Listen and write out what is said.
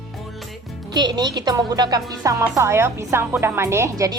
Kek ni kita menggunakan pisang masak ya. Pisang pun dah manis. Jadi